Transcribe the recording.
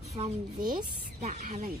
From this that haven't